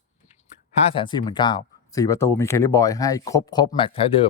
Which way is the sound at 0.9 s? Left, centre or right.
Centre.